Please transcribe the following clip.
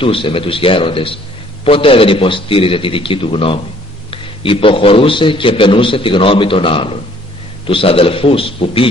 Με τους γέροντες, ποτέ δεν υποστήριζε τη δική του γνώμη. Υποχωρούσε και επενούσε τη γνώμη των άλλων. Τους αδελφούς που